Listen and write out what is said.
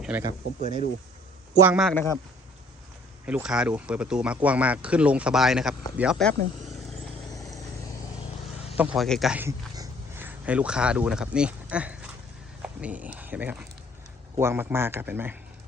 เห็นไหมครับ ผมเปิดให้ดู กว้างมากนะครับ ให้ลูกค้าดู เปิดประตูมากว้างมาก ขึ้นลงสบายนะครับ เดี๋ยวแป๊บหนึ่งต้องถอยไกลๆ ให้ลูกค้าดูนะครับ นี่อ่ะนี่เห็นไหมครับ กว้างมากๆครับเห็นไหม